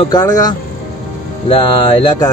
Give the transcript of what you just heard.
Carga el AK.